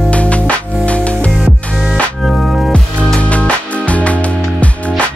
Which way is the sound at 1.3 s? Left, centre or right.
Right.